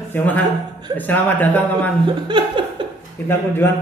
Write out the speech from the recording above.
Cuma selamat datang, kawan. Kita kunjungan.